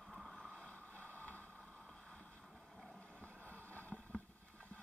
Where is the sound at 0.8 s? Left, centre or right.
Right.